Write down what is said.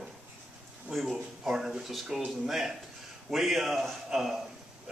We will partner with the schools in that. We